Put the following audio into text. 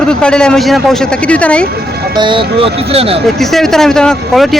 दूध काढलेलं आहे म्हशीनं, पाहू शकता. किती वितान आहे? आता हे तिसऱ्या ना. हे तिसऱ्या वितान आहे मित्रांनो. क्वालिटी.